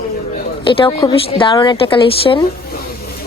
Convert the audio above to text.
এটাও খুবই দারুণ একটা কালেকশন।